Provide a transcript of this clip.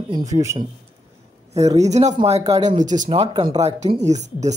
Infusion. A region of myocardium which is not contracting is